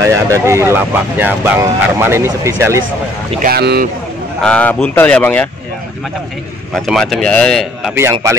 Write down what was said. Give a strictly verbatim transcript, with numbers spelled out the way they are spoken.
Saya ada di lapaknya Bang Harman, ini spesialis ikan uh, buntel ya Bang ya? Ya, macam-macam sih. Macam-macam ya, eh, tapi yang paling